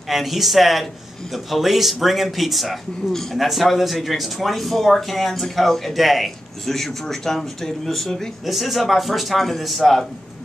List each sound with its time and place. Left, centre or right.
0.1 s speech: centre